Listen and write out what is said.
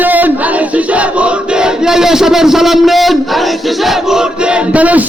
দিন। ধানের শীষে ভোট দিন। সবার সালাম নেন। ধানের শীষে ভোট দিন। ধানের।